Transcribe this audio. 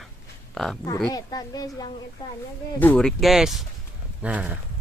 Tah burik. Eta guys, yang etanya guys. Burik guys. Nah.